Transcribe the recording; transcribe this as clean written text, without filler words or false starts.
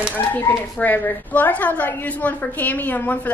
I'm keeping it forever. A lot of times I use one for Kamie and one for the